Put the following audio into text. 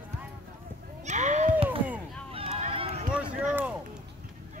4-0.